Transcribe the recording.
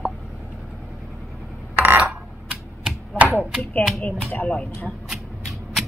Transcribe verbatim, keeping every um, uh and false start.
เราโขลกพริกแกงเองมันจะอร่อยนะคะ